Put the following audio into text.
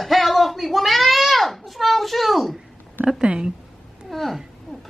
Hell off me, woman! What's wrong with you? Nothing. Yeah.